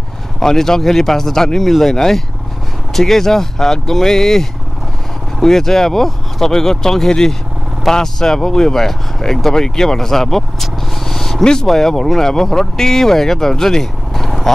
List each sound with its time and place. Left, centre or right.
0.4 s speech: centre